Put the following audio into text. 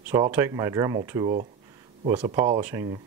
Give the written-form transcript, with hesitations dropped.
So I'll take my Dremel tool with a polishing